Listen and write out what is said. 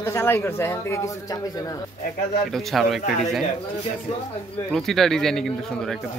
চালাই করছে, এখান থেকে কিছু চাপাইছে না। এটা হচ্ছে আরো একটা ডিজাইন, দেখেন প্রতিটা ডিজাইনই কিন্তু সুন্দর। একটা।